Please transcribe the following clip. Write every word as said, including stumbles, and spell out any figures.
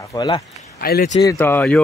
भएको होला। अहिले चाहिँ त यो।